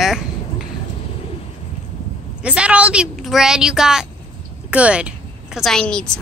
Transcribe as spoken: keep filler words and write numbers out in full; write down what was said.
Is that all the bread you got? Good, because I need some.